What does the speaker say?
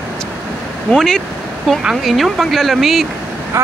Ngunit kung ang inyong panglalamig